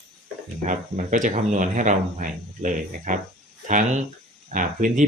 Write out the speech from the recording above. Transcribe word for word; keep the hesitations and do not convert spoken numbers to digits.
นะครับ มันก็จะคำนวณให้เราใหม่หมดเลยนะครับ ทั้งพื้นที่